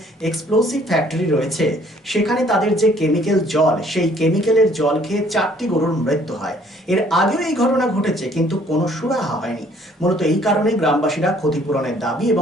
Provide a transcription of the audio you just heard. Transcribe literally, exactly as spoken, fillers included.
Explosive factory রয়েছে, সেখানে তাদের যে কেমিক্যাল জল, সেই কেমিক্যালের জল খেয়ে চারটি গরুর মৃত্যু হয়। এর আগেও এই ঘটনা ঘটেছে, কিন্তু কোনো সুরাহা হয়নি। মূলত এই কারণে গ্রামবাসীরা ক্ষতিপূরণের দাবি এবং